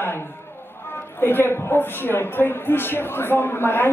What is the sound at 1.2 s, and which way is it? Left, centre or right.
A man's voice, left.